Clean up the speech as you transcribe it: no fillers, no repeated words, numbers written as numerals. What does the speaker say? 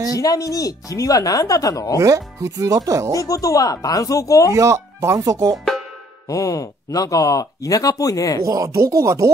ちなみに、君は何だったの？え、普通だったよ。ってことは、絆創膏？いや、絆創膏。うん、なんか、田舎っぽいね。お、どこがど